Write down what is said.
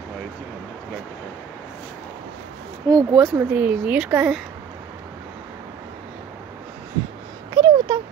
Ого, смотри, лишка. Круто.